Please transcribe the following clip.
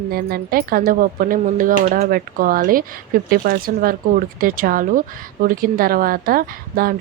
ఏంటంటే కందిపప్పుని ముందుగా ఉడకబెట్టుకోవాలి. 50% వరకు ఉడికితే చాలు. ఉడికిన తర్వాత దాంట్లో.